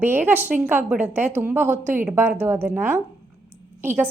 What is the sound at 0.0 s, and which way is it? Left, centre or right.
A woman's voice, right.